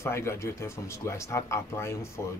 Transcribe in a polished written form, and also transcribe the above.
I graduated from school, I start applying for